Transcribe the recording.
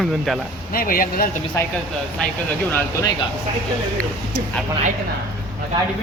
समजून त्याला. नाही भाई, एकदा झालं तर मी सायकल सायकल घेऊन आलतो नाही का? अरे पण ऐक ना, मला गाडी.